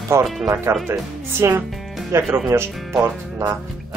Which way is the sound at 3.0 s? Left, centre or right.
Right.